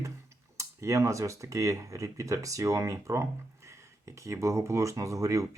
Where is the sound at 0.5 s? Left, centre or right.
Right.